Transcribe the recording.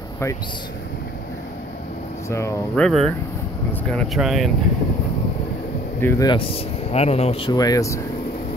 Pipes. So River is gonna try and do this. I don't know which way is.